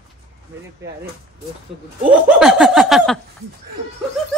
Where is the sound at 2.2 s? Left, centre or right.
Centre.